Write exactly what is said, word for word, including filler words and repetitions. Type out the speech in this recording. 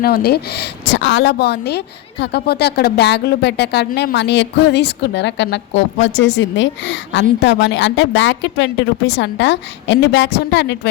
ఉంది, చాలా బాగుంది. కాకపోతే అక్కడ బ్యాగులు పెట్టే కాడనే మనీ ఎక్కువ తీసుకున్నారు. అక్కడ నాకు కోపం వచ్చేసింది. అంత మనీ అంటే బ్యాగ్కి ట్వంటీ రూపీస్ అంట. ఎన్ని బ్యాగ్స్ ఉంటే అన్ని.